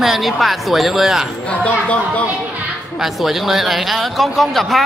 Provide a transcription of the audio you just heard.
แม่นี้ปาดสวยจังเลยอ่ะ กล้อง ปาดสวยจังเลยไหนอ่ะกล้องจับภาพ